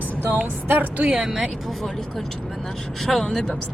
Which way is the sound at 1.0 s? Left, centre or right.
Centre.